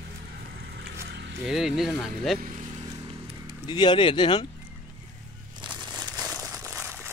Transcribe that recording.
हेरेर हिँड्दैछन् हामीलाई, दिदीहरू हेर्दैछन्।